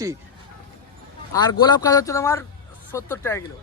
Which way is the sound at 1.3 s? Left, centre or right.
Centre.